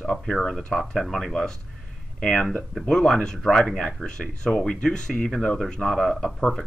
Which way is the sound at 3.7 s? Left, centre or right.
Centre.